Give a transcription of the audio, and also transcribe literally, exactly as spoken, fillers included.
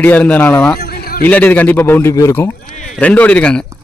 ரெடியாக இருந்தனால தான், இல்லாட்டி இது கண்டிப்பாக பவுண்டரி போயிருக்கும். ரெண்டு ஓடி இருக்காங்க.